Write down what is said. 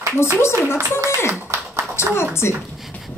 もうそろそろ夏だね。超暑い。